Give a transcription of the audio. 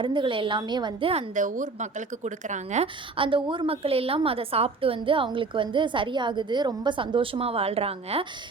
மருந்துகளை எல்லாமே வந்து அந்த ஊர் மக்களுக்கு கொடுக்குறாங்க. அந்த ஊர் மக்கள் எல்லாம் அதை சாப்பிட்டு வந்து அவங்களுக்கு வந்து சரியாகுது, ரொம்ப சந்தோஷமாக வாழ்கிறாங்க.